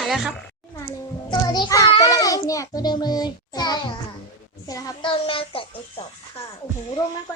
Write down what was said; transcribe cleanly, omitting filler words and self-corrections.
แล้วครับมาเลย สวัสดีค่ะ ตัวอะไรอีกเนี่ยตัวเดิมเลย ใช่ค่ะ เสร็จแล้วครับ โดนแมวกัดไปสองข้าง โอ้โหโดนมากกว่า